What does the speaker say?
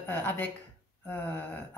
Avec.